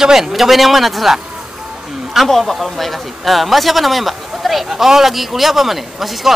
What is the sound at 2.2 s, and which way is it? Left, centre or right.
A man's voice, centre.